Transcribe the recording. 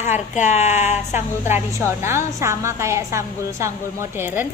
Harga sanggul tradisional sama kayak sanggul-sanggul modern.